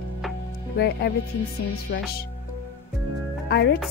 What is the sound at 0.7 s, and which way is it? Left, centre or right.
Speech, left.